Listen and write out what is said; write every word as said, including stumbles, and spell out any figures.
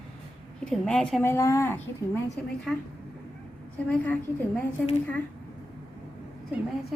คิดถึงแม่ใช่ไหมล่ะ คิดถึงแม่ใช่ไหมคะ ใช่ไหมคะ คิดถึงแม่ใช่ไหมคะ คิดถึงแม่ใช่